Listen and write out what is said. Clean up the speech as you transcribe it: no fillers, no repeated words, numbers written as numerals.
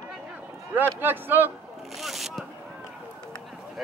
Ref, next up.